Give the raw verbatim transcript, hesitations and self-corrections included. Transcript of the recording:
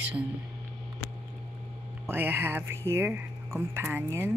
I have here a companion.